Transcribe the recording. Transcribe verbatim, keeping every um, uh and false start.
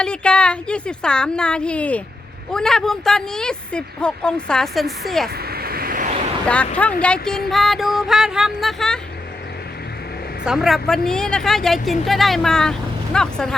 นาฬิกายี่สิบสาม นาที อุณหภูมิตอนนี้ สิบหก องศาเซลเซียส จากช่องยายจินพาดูพาทำนะคะ สำหรับวันนี้นะคะยายจินก็ได้มานอกสถาน